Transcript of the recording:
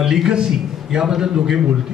Legacy याबद्दल दोघे बोलतील.